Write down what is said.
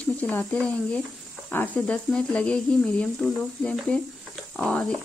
में चलाते रहेंगे। 8 से 10 मिनट लगेगी medium to low flame पे। और।